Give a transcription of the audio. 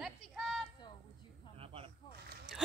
Lexi, come.